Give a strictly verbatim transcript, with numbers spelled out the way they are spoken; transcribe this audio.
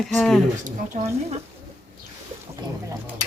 ค่ะ เอาช้อนไหมคะ